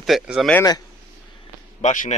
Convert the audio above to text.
Za mene, baš i ne.